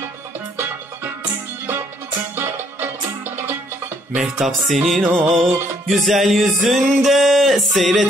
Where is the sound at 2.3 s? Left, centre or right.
Right.